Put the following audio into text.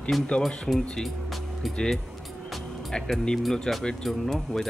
কিন্তু আবার শুনছি যে একটা নিম্নচাপের জন্য ওয়েদার।